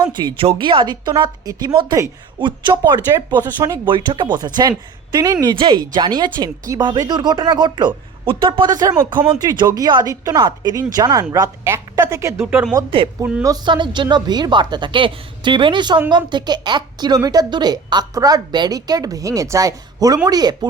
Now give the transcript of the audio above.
মুখ্যমন্ত্রী যোগী আদিত্যনাথ ইতিমধ্যেই উচ্চ পর্যায়ের প্রশাসনিক বৈঠকে বসেছেন। তিনি নিজেই জানিয়েছেন কিভাবে দুর্ঘটনা ঘটল। উত্তরপ্রদেশের মুখ্যমন্ত্রী যোগী আদিত্যনাথ এদিন জানান, রাত 1টা থেকে 2টোর মধ্যে পুণ্যস্নানের জন্য ভিড় বাড়তে থাকে। ত্রিবেণী সঙ্গম থেকে 1 কিলোমিটার দূরে আকরার ব্যারিকেড ভেঙে যায়। হুড়মুড়িয়ে।